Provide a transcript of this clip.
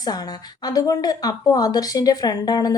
ആണ്. അതുകൊണ്ട് അപ്പു ആദർശിന്റെ ഫ്രണ്ടാണെന്ന്.